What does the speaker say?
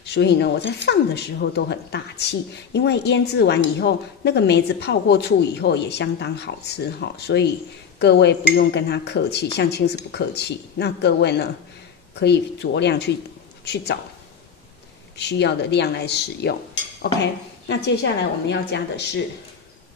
所以呢，我在放的时候都很大气，因为腌制完以后，那个梅子泡过醋以后也相当好吃哈，所以各位不用跟他客气，向青是不客气。那各位呢，可以酌量去找需要的量来使用。OK，那接下来我们要加的是。